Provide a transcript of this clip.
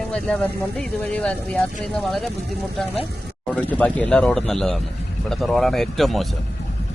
എല്ലാം വരുന്നുണ്ട്. ഇതുവഴി യാത്ര ചെയ്യുന്നത് വളരെ ബുദ്ധിമുട്ടാണ്. റോഡ് ഒഴിച്ച് ബാക്കി എല്ലാ റോഡും നല്ലതാണ്. ഇവിടുത്തെ റോഡാണ് ഏറ്റവും മോശം.